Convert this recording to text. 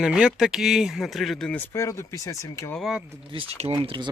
Намет такий на три людини спереду, 57 кВт, 200 км.